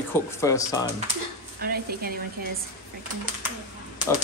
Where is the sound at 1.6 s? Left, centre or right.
Right.